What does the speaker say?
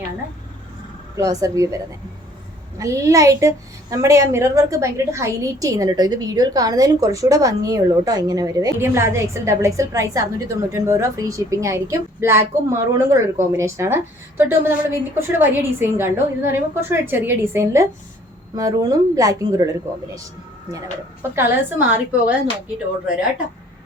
ആണ് closer view വരുന്നത്. നല്ലതായിട്ട് നമ്മുടെ ആ മിറർ വർക്ക് ഭയങ്കരമായിട്ട് ഹൈലൈറ്റ് ചെയ്യുന്നുണ്ട് കേട്ടോ. ഇത് വീഡിയോയിൽ കാണുന്നതിലും കുറച്ചുകൂടെ ഭംഗിയേ ഉള്ളൂ കേട്ടോ. ഇങ്ങനെ വരുവേ. Medium, large, XL, double XL. Price 699 രൂപ, ഫ്രീ ഷിപ്പിംഗ് ആയിരിക്കും. ബ്ലാക്കും മെറൂണും കൂടെ ഒരു കോമ്പിനേഷൻ ആണ്. തൊട്ട് മുമ്പ് നമ്മൾ വലിയ കുറച്ചുകൂടെ വലിയ ഡിസൈൻ കണ്ടു. ഇതെന്ന് പറയുമ്പോൾ കുറച്ചുകൂടെ ചെറിയ ഡിസൈനിൽ മെറൂണും ബ്ലാക്കും കൂടെ ഉള്ളൊരു കോമ്പിനേഷൻ ഇങ്ങനെ വരും. അപ്പോൾ കളേഴ്സ് മാറിപ്പോകാതെ നോക്കിയിട്ട് ഓർഡർ തരാം കേട്ടോ.